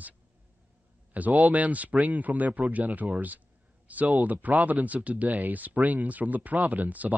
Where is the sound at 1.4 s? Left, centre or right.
Right.